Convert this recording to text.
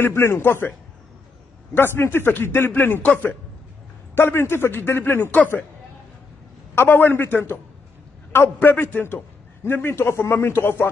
Bilen nin kɔfɛ. Gaspi, n tɛ fɛ k'i deli bilen nin kɔfɛ. Talibi, n tɛ fɛ k'i deli bilen nin kɔfɛ. Abaweni bɛ ten tɔ, aw bɛɛ bɛ ten tɔ. N ye min tɔgɔ fɔ, n ma min tɔgɔ fɔ.